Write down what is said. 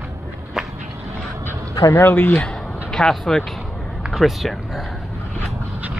Primarily Catholic Christian.